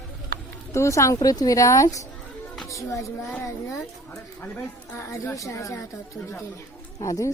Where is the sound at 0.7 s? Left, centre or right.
Left.